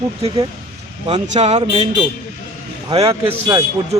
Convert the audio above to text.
থেকে বাঞ্ছাহার main road ভায়া কেশরাই পর্যন্ত।